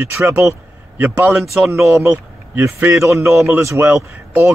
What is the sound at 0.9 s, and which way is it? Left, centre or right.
Speech, right.